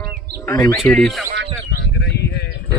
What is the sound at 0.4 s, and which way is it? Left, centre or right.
Speech, centre.